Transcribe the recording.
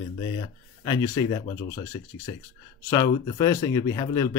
In there, and you see that one's also 66. So the first thing is we have a little bit.